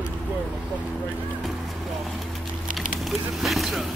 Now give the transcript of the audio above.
There's a picture.